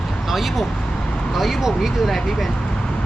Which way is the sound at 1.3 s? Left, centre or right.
Centre.